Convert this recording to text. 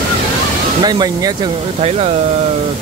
Nay mình nghe chừng thấy là.